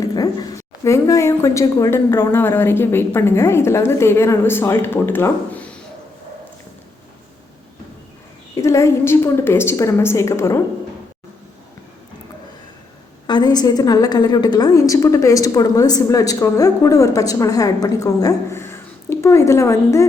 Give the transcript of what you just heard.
இருக்கிறேன். வெங்காயம் கொஞ்சம் கோல்டன் ப்ரௌனாக வர வரைக்கும் வெயிட் பண்ணுங்கள். இதில் வந்து தேவையான அளவு சால்ட் போட்டுக்கலாம். இதில் இஞ்சி பூண்டு பேஸ்ட் இப்போ நம்ம சேர்க்க போகிறோம். அதையும் சேர்த்து நல்லா கலரி விட்டுக்கலாம். இஞ்சி பூண்டு பேஸ்ட்டு போடும்போது சிம்மில் வச்சுக்கோங்க. கூட ஒரு பச்சை மிளகாய் ஆட் பண்ணிக்கோங்க. இப்போது இதில் வந்து